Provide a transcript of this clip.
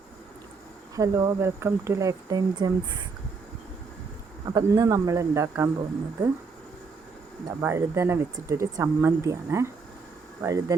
Hello, welcome to Lifetime Gems. അപ്പം ഇന്ന് നമ്മൾ ഉണ്ടാക്കാൻ പോകുന്നത് വഴുതന വെച്ചിട്ടൊരു ചമ്മന്തിയാണ്. വഴുതന.